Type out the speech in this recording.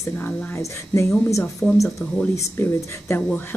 In our lives. Naomi's are forms of the Holy Spirit that will help.